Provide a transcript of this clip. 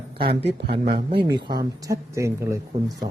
การที่ผ่านมาไม่มีความชัดเจนกันเลยคูณ